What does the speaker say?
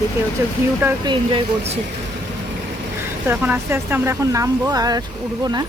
দেখে হচ্ছে ভিউটা একটু এনজয় করছি। তো এখন আস্তে আস্তে আমরা এখন নামবো, আর উঠবো না।